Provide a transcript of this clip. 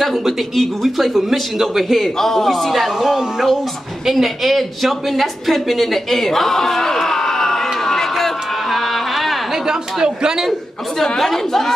With the eagle, we play for missions over here. When we see that long nose in the air jumping, that's pimping in the air. Nigga, I'm still gunning. I'm still gunning. Let me